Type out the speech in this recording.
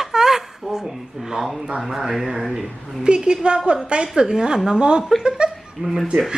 เพราะว่าผมร้องดังมากเลยเนี่ยพี่ พี่คิดว่าคนใต้ตึกยังหันมามอง มันเจ็บ